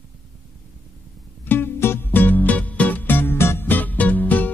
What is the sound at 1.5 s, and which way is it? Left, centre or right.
Music, left.